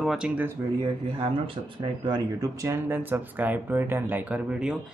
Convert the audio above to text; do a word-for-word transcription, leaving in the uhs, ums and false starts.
Watching this video. If you have not subscribed to our YouTube channel, then subscribe to it and like our video.